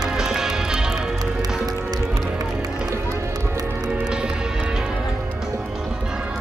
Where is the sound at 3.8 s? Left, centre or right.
Centre.